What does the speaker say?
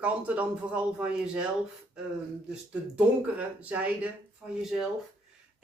Kanten dan vooral van jezelf, dus de donkere zijde van jezelf.